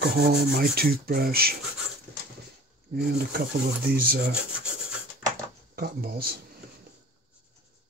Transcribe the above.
Alcohol, my toothbrush, and a couple of these cotton balls.